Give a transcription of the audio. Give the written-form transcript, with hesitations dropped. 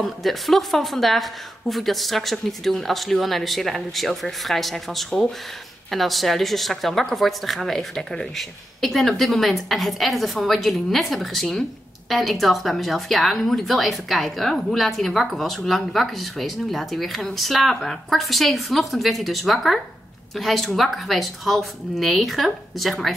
De vlog van vandaag hoef ik dat straks ook niet te doen als Luanna, Lucilla en Lucie ook weer vrij zijn van school. En als Lucie straks dan wakker wordt, dan gaan we even lekker lunchen. Ik ben op dit moment aan het editen van wat jullie net hebben gezien. En ik dacht bij mezelf, ja, nu moet ik wel even kijken hoe laat hij nou wakker was, hoe lang hij wakker is geweest en hoe laat hij weer ging slapen. 6:45 vanochtend werd hij dus wakker. En hij is toen wakker geweest tot 8:30. Dus zeg maar